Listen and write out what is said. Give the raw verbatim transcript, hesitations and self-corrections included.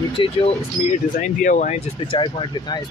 नीचे जो इसमें ये डिज़ाइन दिया हुआ है जिसपे चाय पॉइंट लिखा है।